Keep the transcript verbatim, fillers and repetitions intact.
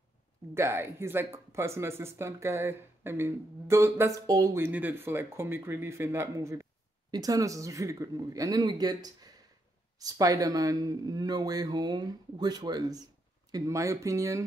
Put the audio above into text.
guy. He's like personal assistant guy. I mean, though, that's all we needed for like comic relief in that movie. Eternals is a really good movie. And then we get Spider-Man No Way Home, which was, in my opinion,